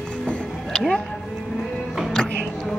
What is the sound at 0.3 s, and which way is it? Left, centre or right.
Music, centre.